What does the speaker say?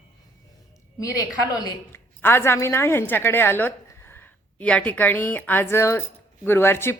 मी रेखा लोले. आज आम्ही ना ह्यांच्याकडे आलोत. या ठिकाणी आज गुरुवारची.